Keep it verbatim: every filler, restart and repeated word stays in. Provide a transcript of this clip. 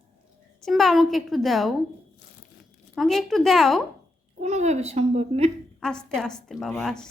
চিম্বা, আমাকে একটু দাও, আমাকে একটু দাও। কোনোভাবে সম্ভব না। আস্তে আস্তে বাবা, আস্তে।